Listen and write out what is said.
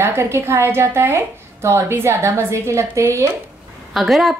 करके खाया जाता है तो और भी ज़्यादा मज़े के लगते हैं ये। अगर आप।